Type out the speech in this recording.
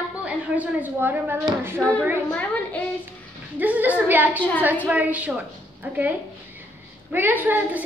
Apple and hers one is watermelon or strawberry. No, my one is. This is just a reaction, so it's very short. Okay? We're gonna try it at the